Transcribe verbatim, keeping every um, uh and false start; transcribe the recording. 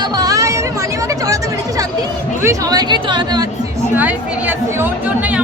ভাই, আমি মালিমাকে চড়াতে পেরেছি, শান্তি। তুই সবাইকেই চড়াতে পারছিস ভাই, সিরিয়াসলি, ওর জন্যই।